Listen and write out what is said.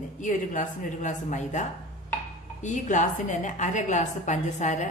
ഈ ഒരു ഗ്ലാസ്സിന് ഒരു ഗ്ലാസ് മൈദ, ഈ ഗ്ലാസ്സിന് തന്നെ അര ഗ്ലാസ് പഞ്ചസാര.